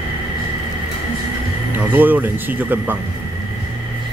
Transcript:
如果有冷气就更棒了。